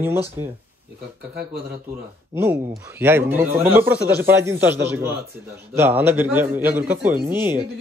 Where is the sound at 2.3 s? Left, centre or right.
Centre.